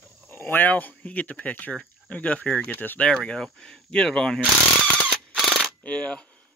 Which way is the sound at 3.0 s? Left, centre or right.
Centre.